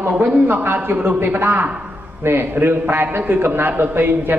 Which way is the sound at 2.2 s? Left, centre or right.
Right.